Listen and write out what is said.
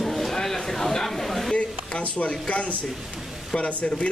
A su alcance para servir.